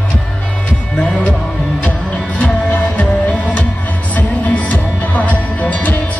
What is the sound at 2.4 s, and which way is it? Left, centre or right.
Music, left.